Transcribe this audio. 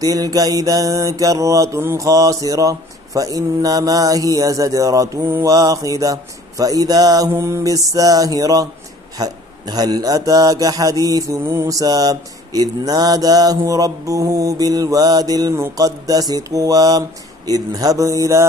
تلك إذا كرة خاسرة فإنما هي زجرة واحدة فإذا هم بالساهرة. هل أتاك حديث موسى إذ ناداه ربه بالوادي المقدس طوى اذهب إلى.